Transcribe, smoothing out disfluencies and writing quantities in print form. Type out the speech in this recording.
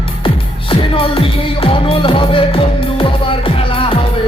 সে নল দিয়েই অনল হবে বন্ধু, আবার খেলা হবে।